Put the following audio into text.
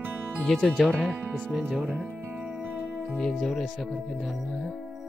ये जो जड़ है, इसमें जड़ है, तो ये जड़ ऐसा करके डालना है।